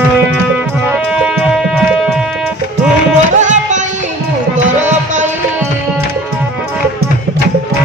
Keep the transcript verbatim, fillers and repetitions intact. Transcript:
ତୁ ମୋର ପାଇଁ, ମୁଁ ତୋର ପାଇଁ।